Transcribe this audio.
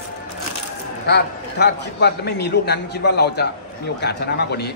ถ้าคิดว่าไม่มีลูกนั้นคิดว่าเราจะมีโอกาสชนะมากกว่านี้